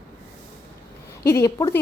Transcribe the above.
ఇది ఎప్పుడు